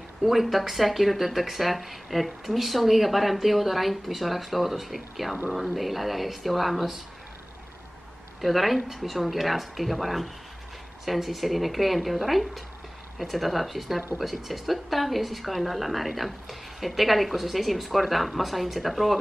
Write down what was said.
Uuritakse, kirjutatakse, et mis on kõige parem deodorant, mis oleks looduslik, ja mul on teile täiesti olemas deodorant, mis ongi reaalselt kõige parem. See on siis selline kreemdeodorant, et seda saab siis näpuga siit seest võtta ja siis kaenla alla määrida. Et tegelikkuses esimest korda ma sain seda proovida.